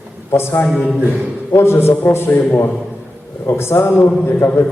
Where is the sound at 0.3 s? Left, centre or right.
Left.